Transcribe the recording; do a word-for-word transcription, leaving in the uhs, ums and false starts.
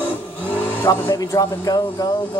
Drop it, baby, drop it, go, go, go.